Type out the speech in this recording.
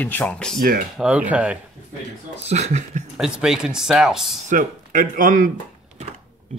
Chunks. Yeah. Okay. It's bacon sauce. It's bacon sauce. So on.